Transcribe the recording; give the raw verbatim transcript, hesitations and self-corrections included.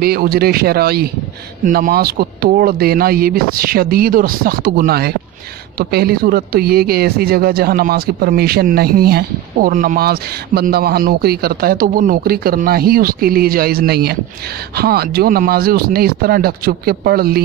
बेउज़्र शरई नमाज को तोड़ देना ये भी शदीद और सख्त गुनाह है। तो पहली सूरत तो ये कि ऐसी जगह जहाँ नमाज की परमिशन नहीं है और नमाज बंदा वहाँ नौकरी करता है तो वो नौकरी करना ही उसके लिए जायज़ नहीं है। हाँ, जो नमाज़ें उसने इस तरह ढक छुप के पढ़ ली।